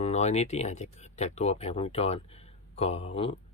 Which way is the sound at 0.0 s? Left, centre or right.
Centre.